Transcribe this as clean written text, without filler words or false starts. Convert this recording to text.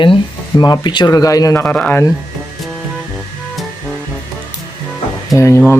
Yung mga picture kagaya nung nakaraan. Ayan, yung mga